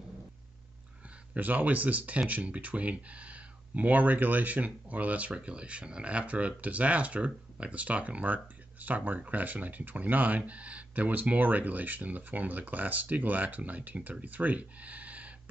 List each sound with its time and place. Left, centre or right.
1.3 s speech: right